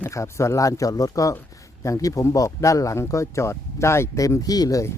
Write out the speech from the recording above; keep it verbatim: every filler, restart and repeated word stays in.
นะครับ ส่วนลานจอดรถก็อย่างที่ผมบอกด้านหลังก็จอดได้เต็มที่เลย